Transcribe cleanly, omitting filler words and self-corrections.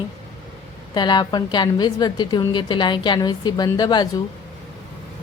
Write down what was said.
त्याला आपण कॅनव्हेसवरती ठेवून घेतलेला आहे, कॅनव्हेसची बंद बाजू.